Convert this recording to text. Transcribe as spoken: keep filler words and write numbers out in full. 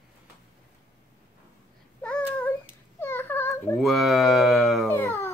Wow.